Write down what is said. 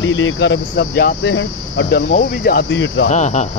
लेकर सब जाते हैं और डलमऊ भी जाती है ट्राली। हाँ।